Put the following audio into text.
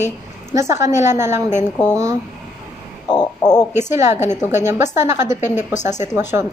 Nasa kanila na lang din kung okay sila, ganito, ganyan. Basta nakadepende po sa sitwasyon.